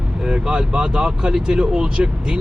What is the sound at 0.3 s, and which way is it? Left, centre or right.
Speech, centre.